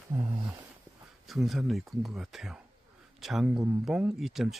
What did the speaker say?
등산로 입구인 것 같아요. 장군봉 2.7.